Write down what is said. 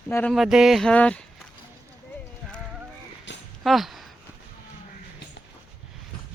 नर्मदे हर. हा.